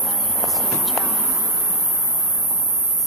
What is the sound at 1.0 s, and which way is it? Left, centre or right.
Speech, right.